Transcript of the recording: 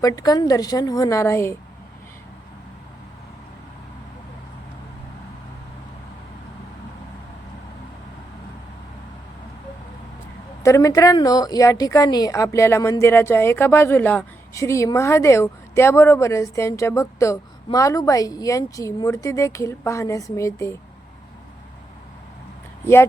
पटकन दर्शन होणार आहे. तर मित्रांनो, या ठिकाणी आपल्याला मंदिराच्या एका बाजूला श्री महादेव, त्याबरोबरच त्यांच्या भक्त मालुबाई यांची मूर्ती देखील पाहण्यास मिळते. या.